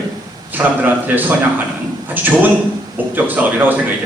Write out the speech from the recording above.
사람들한테 선양하는 아주 좋은 목적 사업이라고 생각이 됩니다.